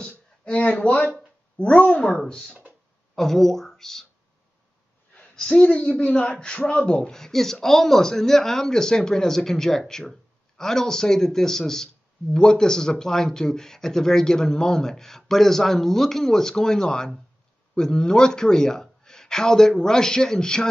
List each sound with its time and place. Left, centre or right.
0.1 s a sound: left
1.6 s speech: left
3.2 s a man's voice: centre
5.3 s a woman's voice: centre
5.7 s a man's voice: left